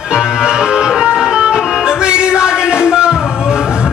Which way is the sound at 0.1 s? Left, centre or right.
Centre.